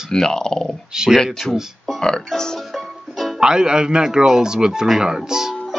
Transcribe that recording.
No. We got She hates two us. hearts. I've met girls with 3 hearts.